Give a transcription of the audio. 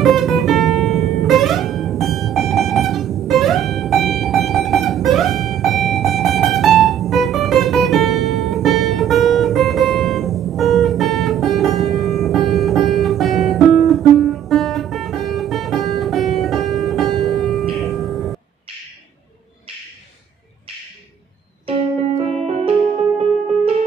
(no speech)